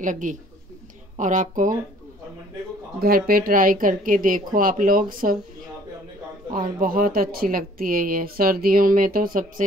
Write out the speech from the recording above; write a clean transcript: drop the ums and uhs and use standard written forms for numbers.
लगी। और आपको घर पे ट्राई करके देखो आप लोग सब, और बहुत अच्छी लगती है ये सर्दियों में तो सबसे।